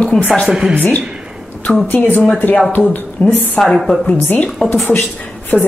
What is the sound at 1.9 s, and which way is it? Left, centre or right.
A woman's voice, left.